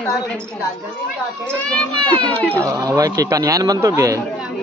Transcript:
अबै की कनिया ने बनतो गे?